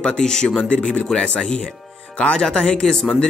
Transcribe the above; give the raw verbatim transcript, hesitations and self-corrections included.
पति शिव मंदिर भी बिल्कुल ऐसा ही है। कहा जाता है कि इस मंदिर।